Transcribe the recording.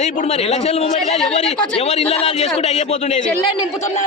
ఇప్పుడు మరి ఎలక్షన్ల మూమెంట్ గా ఎవరి ఇళ్ళ చేసుకుంటే అయ్యపోతుండేది. చెల్లె నింపుతున్నారు.